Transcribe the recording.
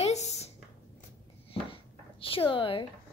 Sure.